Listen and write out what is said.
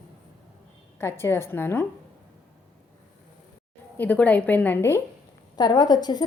Cut చేస్తున్నాను. ఇది కూడా అయిపోయిందండి. తర్వాత వచ్చేసి